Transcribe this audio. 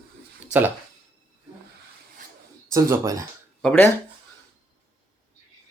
चला, चल झोपायला बाबड्या.